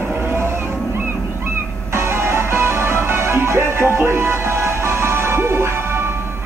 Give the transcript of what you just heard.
Event complete. Whew.